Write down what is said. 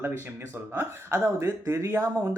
விஷயம்னே சொல்லலாம். அதாவது தெரியாம வந்து